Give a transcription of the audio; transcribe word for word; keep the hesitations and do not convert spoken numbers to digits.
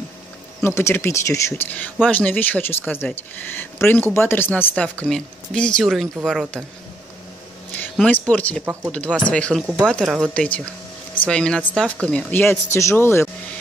Ну, потерпите чуть-чуть. Важную вещь хочу сказать. Про инкубатор с надставками. Видите уровень поворота? Мы испортили, по ходу, два своих инкубатора, вот этих, своими надставками. Яйца тяжелые.